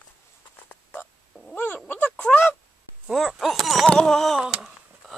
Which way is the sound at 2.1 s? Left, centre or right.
Left.